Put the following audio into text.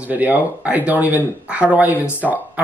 Video. I don't even, how do I even stop? I